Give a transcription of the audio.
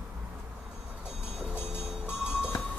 (no speech)